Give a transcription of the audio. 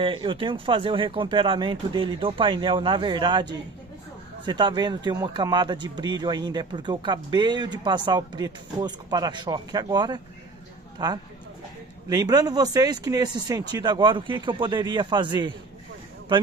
Eu tenho que fazer o recomperamento dele do painel. Na verdade, você tá vendo, tem uma camada de brilho ainda, é porque eu acabei de passar o preto fosco para-choque agora, tá? Lembrando vocês que nesse sentido agora, o que que eu poderia fazer? Para